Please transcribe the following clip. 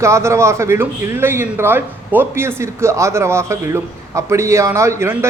ஆதரவாக விழும், இல்லை என்றால் ஓபிஎஸ்ஸிற்கு ஆதரவாக விழும். அப்படியேயானால்